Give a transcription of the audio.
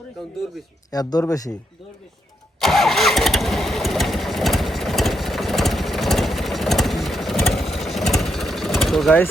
এর দৌড় বেশি। তো গাইস।